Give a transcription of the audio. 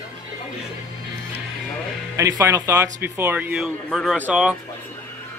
Any final thoughts before you murder us all?